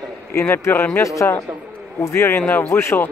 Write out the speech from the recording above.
И на первое место уверенно вышел.